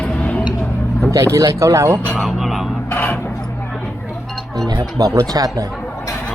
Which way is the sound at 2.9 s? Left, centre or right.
Left.